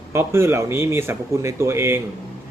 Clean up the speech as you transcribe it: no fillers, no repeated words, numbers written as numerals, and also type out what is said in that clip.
เพราะพืชเหล่านี้มีสรรพคุณในตัวเอง